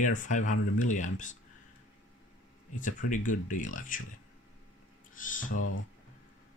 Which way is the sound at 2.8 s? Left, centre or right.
Left.